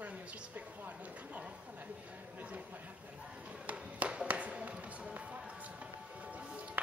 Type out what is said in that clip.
He was just a bit quiet. I'm like, come on, off on it. And it didn't quite happen.